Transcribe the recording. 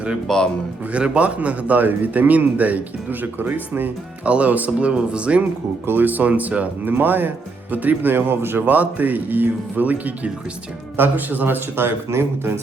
Грибами. В грибах, нагадаю, вітамін Д, який дуже корисний, але особливо взимку, коли сонця немає, потрібно його вживати і в великій кількості. Також я зараз читаю книгу.